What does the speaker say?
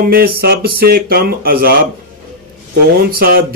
में सबसे कम अजाब कौन सा?